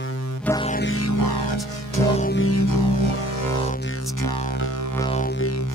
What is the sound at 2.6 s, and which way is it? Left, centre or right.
Music, left.